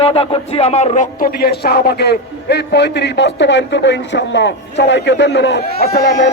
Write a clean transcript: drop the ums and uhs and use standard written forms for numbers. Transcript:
ওয়াদা করছি, আমার রক্ত দিয়ে শাহবাগে এই 35 বাস্তবায়ন করবো ইনশাআল্লাহ। সবাইকে ধন্যবাদ। আসসালামু।